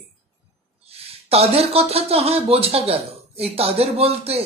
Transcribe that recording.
তাদের কথা তো হয় বোঝা গেল, এই তাদের বলতে।